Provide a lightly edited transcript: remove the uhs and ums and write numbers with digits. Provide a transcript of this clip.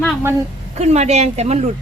มากมันขึ้นมาแดงแต่มันหลุด